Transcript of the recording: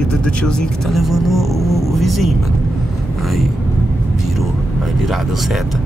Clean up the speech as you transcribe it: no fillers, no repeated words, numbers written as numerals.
Do tiozinho que tá levando o vizinho, mano. Aí, virou, vai virar, deu seta.